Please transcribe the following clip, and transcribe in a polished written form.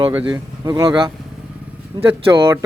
നോക്കാം, നോക്കാം. ഇഞ്ച ചോട്ട.